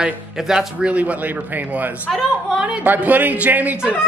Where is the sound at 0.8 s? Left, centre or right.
Right.